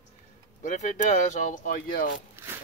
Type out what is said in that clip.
But if it does, I'll yell.